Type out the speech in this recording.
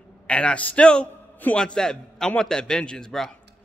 And I still want that. I want that vengeance, bro.